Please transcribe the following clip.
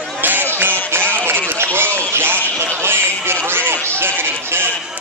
Pass knocked down by number 12, Josh McLean, going to bring up 2nd and 10.